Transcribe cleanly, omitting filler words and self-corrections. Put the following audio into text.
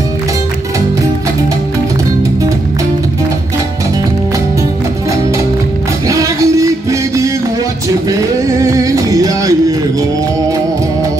La gripe llegó a HP, ya llegó.